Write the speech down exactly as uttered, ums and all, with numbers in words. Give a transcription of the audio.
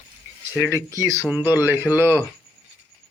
ছেলেটি কি সুন্দর লেখলো।